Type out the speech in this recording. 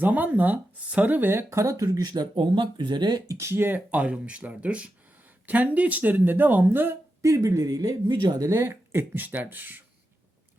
Zamanla Sarı ve Kara Türgüşler olmak üzere ikiye ayrılmışlardır. Kendi içlerinde devamlı birbirleriyle mücadele etmişlerdir.